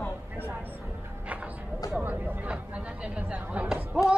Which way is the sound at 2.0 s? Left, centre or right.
Right.